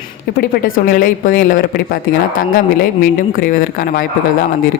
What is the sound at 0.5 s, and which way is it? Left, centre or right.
Speech, left.